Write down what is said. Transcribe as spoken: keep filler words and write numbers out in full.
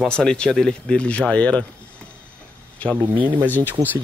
A maçanetinha dele, dele já era de alumínio, mas a gente conseguiu.